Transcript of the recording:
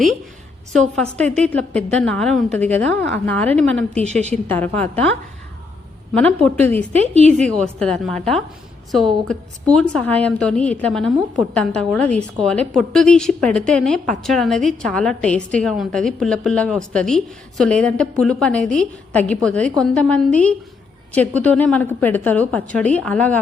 So first అయితే ఇట్లా పెద్ద నార ఉంటుంది కదా, ఆ నారని మనం తీసేసిన తర్వాత మనం పొట్టు తీస్తే ఈజీగా వస్తుంది అనమాట. సో ఒక స్పూన్ సహాయంతో ఇట్లా మనము పొట్టు అంతా కూడా తీసుకోవాలి. పొట్టు తీసి పెడితేనే పచ్చడి అనేది చాలా టేస్టీగా ఉంటుంది, పుల్ల పుల్లగా వస్తుంది. సో లేదంటే పులుపు అనేది తగ్గిపోతుంది. కొంతమంది చెక్కుతోనే మనకు పెడతారు పచ్చడి, అలా.